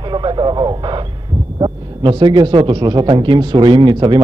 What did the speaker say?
נושאי גייסות ושלושה טנקים סוריים ניצבים.